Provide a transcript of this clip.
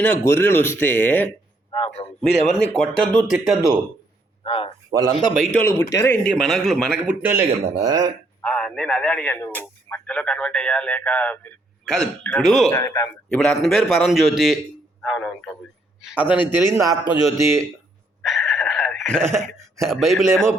గొర్రెలు వస్తే మీరు ఎవరిని కొట్టద్దు, తిట్టద్దు. వాళ్ళంతా బయట వాళ్ళకి పుట్టారా ఏంటి? మనకు పుట్టిన వాళ్ళే కదా. నేను అదే అడిగాను, మధ్యలో కన్వర్ట్ అయ్యా లేక కాదు. ఇప్పుడు అతని పేరు పరంజ్యోతి. అవునవును ప్రభుజీ. అతనికి తెలియంది ఆత్మజ్యోతి. బైబిల్ ఏమో.